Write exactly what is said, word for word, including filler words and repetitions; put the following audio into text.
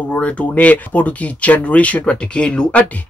Ronaldo နဲ့ Portuguese generation အတွက်တကယ်လိုအပ်တယ်။